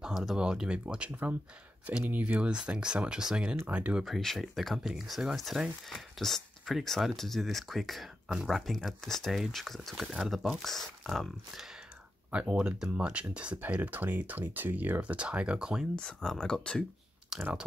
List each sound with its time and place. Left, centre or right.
0.0 s speech: centre; by 2.5 s right
2.5 s speech: centre
3.6 s speech: right
3.9 s speech: centre
10.0 s speech: centre
10.3 s speech: centre
12.3 s speech: right
16.0 s speech: centre
17.3 s speech: centre